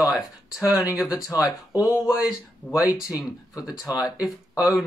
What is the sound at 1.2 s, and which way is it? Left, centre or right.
Speech, left.